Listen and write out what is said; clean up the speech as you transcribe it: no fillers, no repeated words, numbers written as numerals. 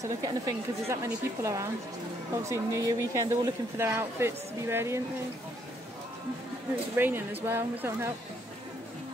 To look at anything because there's that many people around. Obviously New Year weekend, they're all looking for their outfits to be ready, aren't they? It's raining as well, which don't help.